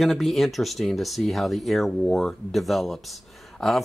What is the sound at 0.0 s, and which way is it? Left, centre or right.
Speech, centre.